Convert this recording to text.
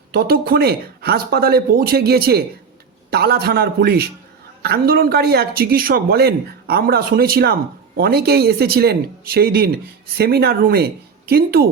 ততক্ষণে হাসপাতালে পৌঁছে গিয়েছে টালা থানার পুলিশ। আন্দোলনকারী এক চিকিৎসক বলেন, আমরা শুনেছিলাম অনেকেই এসেছিলেন সেই দিন সেমিনার রুমে, কিন্তু।